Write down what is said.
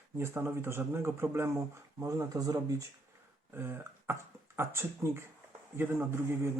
Nie stanowi to żadnego problemu. Można to zrobić, a czytnik jeden od drugiego.